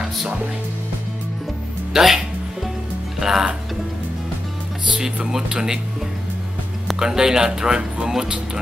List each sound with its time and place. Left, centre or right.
2.0 s music: centre
3.2 s speech: centre
4.9 s speech: centre
7.0 s speech: centre